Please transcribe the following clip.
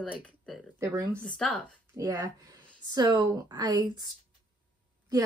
Like the rooms, the stuff. Yeah. So